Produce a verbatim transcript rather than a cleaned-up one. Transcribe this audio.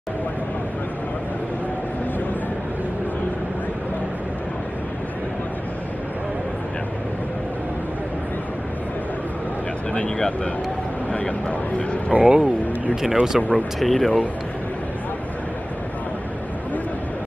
Yeah. Yes, and then you got the, you know, you got the barrel rotation. Oh, you can also rotate.